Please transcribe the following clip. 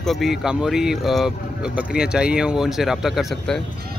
को भी कामोरी बकरियां चाहिए वो उनसे राब्ता कर सकता है।